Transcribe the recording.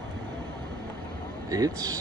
It's